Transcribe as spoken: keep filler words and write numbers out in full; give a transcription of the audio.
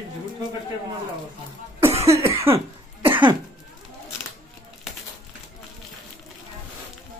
झूठो का टेप मत लाओ।